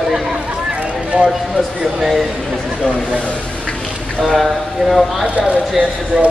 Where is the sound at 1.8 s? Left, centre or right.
Centre.